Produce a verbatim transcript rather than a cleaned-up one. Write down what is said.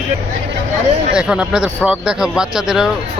এখন আপনাদের ফ্রক দেখাবো, বাচ্চাদেরও।